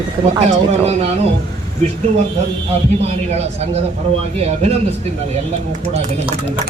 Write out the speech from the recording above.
ಮತ್ತು ಅವರನ್ನು ನಾನು ವಿಷ್ಣುವರ್ಧನ್ ಅಭಿಮಾನಿಗಳ ಸಂಘದ ಪರವಾಗಿ ಅಭಿನಂದಿಸ್ತೀನಿ. ನಾನು ಎಲ್ಲರಿಗೂ ಕೂಡ ಅಭಿನಂದನೆ.